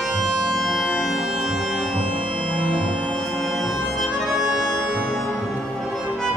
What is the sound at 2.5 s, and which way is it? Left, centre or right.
Music, centre.